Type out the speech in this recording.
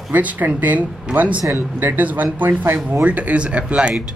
which contain one cell, that is 1.5 volt is applied.